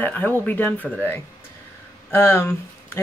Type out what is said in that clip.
I will be done for the day.